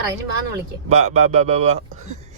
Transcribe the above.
ഇനി ബാന്ന് വിളിക്ക്. ബാ ബാ ബാ ബാ ബാ.